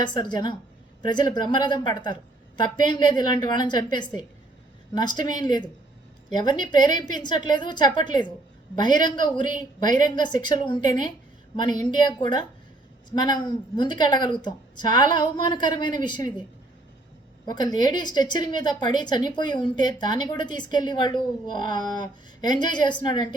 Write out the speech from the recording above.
చేస్తారు జనం, ప్రజలు బ్రహ్మరథం పడతారు. తప్పేం లేదు ఇలాంటి వాళ్ళని చంపేస్తే, నష్టమేం లేదు. ఎవరిని ప్రేరేపించట్లేదు, చెప్పట్లేదు. బహిరంగ ఉరి, బహిరంగ శిక్షలు ఉంటేనే మన ఇండియాకు కూడా మనం ముందుకెళ్ళగలుగుతాం. చాలా అవమానకరమైన విషయం ఇది. ఒక లేడీ స్ట్రెచ్చర్ మీద పడి చనిపోయి ఉంటే దాన్ని కూడా తీసుకెళ్ళి వాళ్ళు ఎంజాయ్ చేస్తున్నాడంటే.